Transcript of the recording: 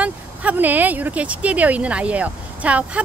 화분에 이렇게 식재되어 있는 아이예요. 자,